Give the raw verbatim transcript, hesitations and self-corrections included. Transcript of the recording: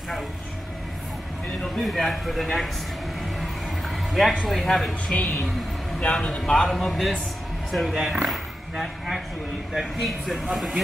Couch. And it'll do that for the next, we actually have a chain down in the bottom of this so that that actually, that keeps it up against.